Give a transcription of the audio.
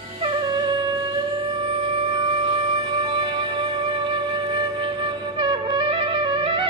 (no speech)